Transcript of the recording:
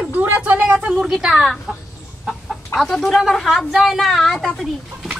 দূরে চলে গেছে মুরগিটা, অত দূরে আমার হাত যায় না। আয় তাড়াতাড়ি।